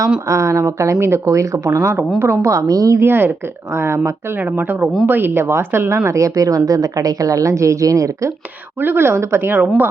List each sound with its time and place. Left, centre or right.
0.3 s speech: right
3.0 s speech: right
4.4 s speech: right
6.1 s speech: right
8.8 s speech: right
9.6 s speech: right